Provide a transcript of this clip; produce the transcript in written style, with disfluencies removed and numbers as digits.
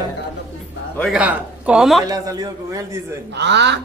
Oiga. ¿Cómo? Él ha salido con él, dice. Ah.